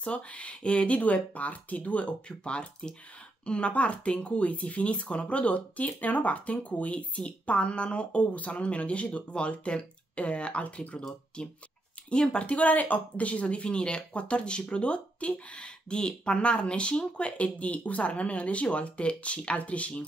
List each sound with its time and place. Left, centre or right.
0.0 s speech: left
2.2 s speech: left
11.0 s speech: centre